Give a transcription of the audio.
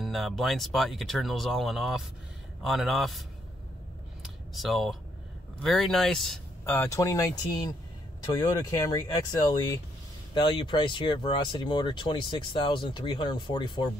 And blind spot, you can turn those all on and off. So very nice 2019 Toyota Camry XLE. Value price here at Verocity Motor, $26,344.